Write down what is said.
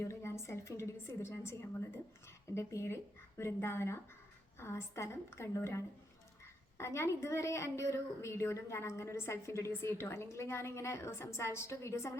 ഞാൻ self introduce ചെയ്തിട്ട് ഞാൻ ചെയ്യാൻ പോകുന്നത്. എന്റെ പേര് വൃന്ദാവന, സ്ഥലം കണ്ണൂരാണ്. ഞാൻ ഇതുവരെ എന്റെ ഒരു വീഡിയോയിലും ഞാൻ അങ്ങനെ ഒരു സെൽഫ് ഇൻട്രൊഡ്യൂസ് ചെയ്തിട്ടോ അല്ലെങ്കിൽ ഞാനിങ്ങനെ സംസാരിച്ചിട്ടോ വീഡിയോസ് അങ്ങനെ.